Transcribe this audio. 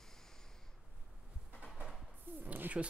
Ich weiß.